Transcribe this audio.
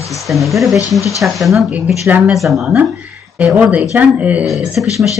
Sisteme göre 5. çakranın güçlenme zamanı. Oradayken sıkışmışlık.